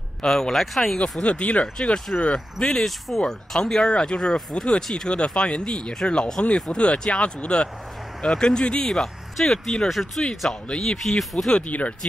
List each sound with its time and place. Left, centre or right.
0.2 s speech: centre
1.2 s speech: left
2.6 s speech: centre
10.7 s speech: left
11.0 s speech: centre
11.5 s speech: left